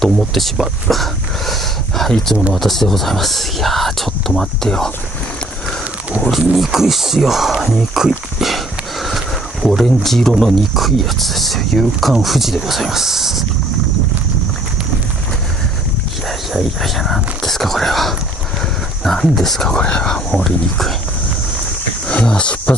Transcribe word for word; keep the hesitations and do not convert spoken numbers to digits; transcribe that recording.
と思ってしまう。はい、いつもの私でございます。いやー、ちょっと待ってよ。降りにくいっすよ。にくい。オレンジ色の憎いやつですよ。夕刊フジでございます。いやいやいやいや、何ですかこれは。何ですかこれは。降りにくい。いや、出発。